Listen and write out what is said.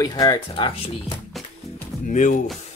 Hard to actually move.